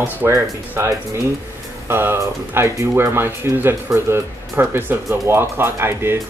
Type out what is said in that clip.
Else wear it besides me. I do wear my shoes, and for the purpose of the wall clock, I did.